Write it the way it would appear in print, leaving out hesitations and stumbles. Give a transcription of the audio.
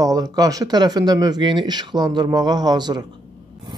Bağlı qarşı tərəfin də mövqeyini işıqlandırmağa hazırıq.